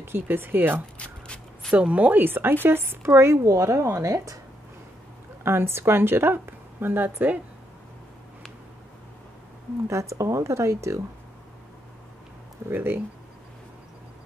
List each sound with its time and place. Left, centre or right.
0.0 s speech: right
0.9 s a sound: centre
1.7 s speech: right
3.4 s speech: right
5.4 s speech: right
9.8 s speech: right
12.6 s speech: right